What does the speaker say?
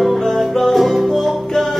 แรกเราพบกั